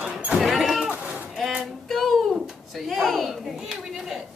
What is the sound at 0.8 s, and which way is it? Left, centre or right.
Sheep, centre.